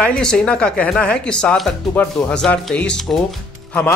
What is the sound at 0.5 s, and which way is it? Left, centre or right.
Speech, left.